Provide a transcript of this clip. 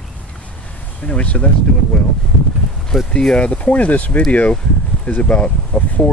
Anyway, so that's doing well. But the point of this video is about a